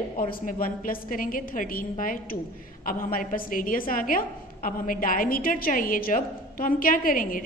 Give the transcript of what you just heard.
और उसमें 1 प्लस करेंगे 13/2। अब हमारे पास रेडियस आ गया। अब हमें डायमीटर चाहिए जब, तो हम क्या करेंगे?